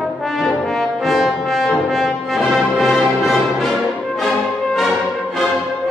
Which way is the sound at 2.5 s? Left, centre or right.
Centre.